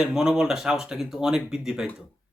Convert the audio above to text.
মনোবলটা, সাহসটা কিন্তু অনেক বৃদ্ধি পাইতো।